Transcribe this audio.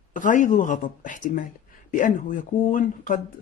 غيظ وغضب احتمال بأنه يكون قد.